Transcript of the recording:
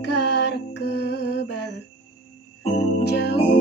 Kebal jauh.